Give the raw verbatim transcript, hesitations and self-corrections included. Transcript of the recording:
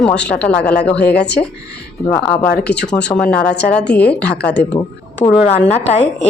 মশলাটা লাগা লাগা হয়ে গেছে। আবার কিছুক্ষণ সময় নাড়াচাড়া দিয়ে ঢাকা দেব। পুরো রান্নাটায়।